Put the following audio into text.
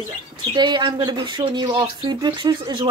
Today I'm going to be showing you our food mixes as well.